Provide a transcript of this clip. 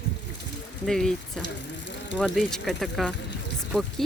Дивіться, водичка така спокійна.